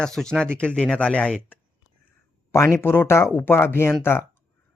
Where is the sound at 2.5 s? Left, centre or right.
Left.